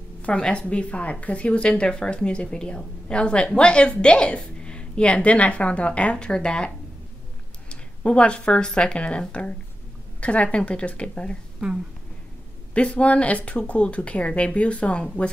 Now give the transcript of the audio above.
From SB5, because he was in their first music video. And I was like, what is this? Yeah, and then I found out after that. We'll watch first, second, and then third. Because I think they just get better. This one is Too Cool to Care. Debut song with